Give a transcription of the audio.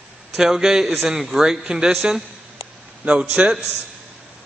Tailgate is in great condition. No chips.